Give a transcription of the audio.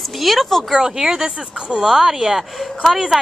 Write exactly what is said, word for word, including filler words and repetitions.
Beautiful girl here. This is Claudia. Claudia's